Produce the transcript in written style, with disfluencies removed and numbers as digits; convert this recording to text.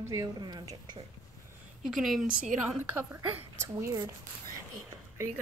Reveal the magic trick. You can even see it on the cover. It's weird. Hey, are you